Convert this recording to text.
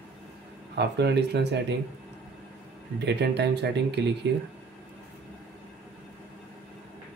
After additional setting, date and time setting, click here.